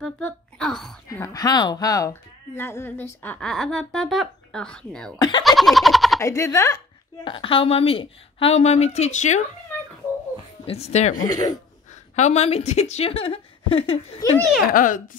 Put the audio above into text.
Oh no. How? How? Like this. Oh no. I did that? Yes. How mommy teach you? It's there. How mommy teach you? Give me it. Oh,